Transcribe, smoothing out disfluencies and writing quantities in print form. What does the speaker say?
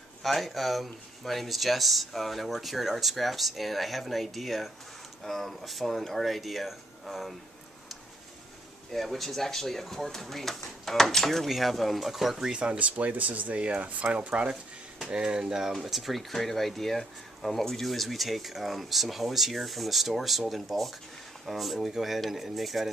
Hi, my name is Jess, and I work here at ArtScraps, and I have an idea, a fun art idea, which is actually a cork wreath. Here we have a cork wreath on display. This is the final product, and it's a pretty creative idea. What we do is we take some hose here from the store, sold in bulk, and we go ahead and make that